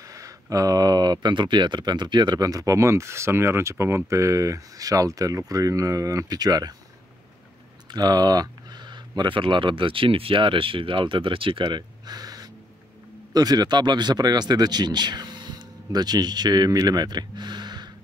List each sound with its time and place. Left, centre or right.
0.0 s speech: right
7.9 s speech: right